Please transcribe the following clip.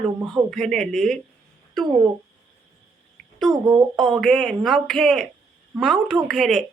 လိုမဟုတ်ဖဲနဲ့လေသူ့ကိုအော်ခဲ့ငေါက်ခဲ့မောင်းထုတ်ခဲ့တဲ့။